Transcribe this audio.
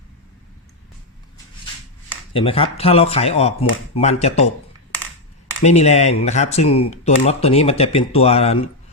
เห็นไหมครับ ถ้าเราไขออกหมดมันจะตก ไม่มีแรงนะครับ ซึ่งตัวน็อตตัวนี้มันจะเป็นตัว